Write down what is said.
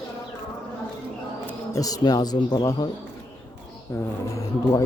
ইসমে আজম বলা হয়। দোয়া।